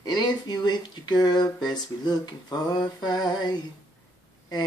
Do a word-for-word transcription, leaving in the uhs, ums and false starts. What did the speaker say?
And if you with your girl, best be looking for a fight.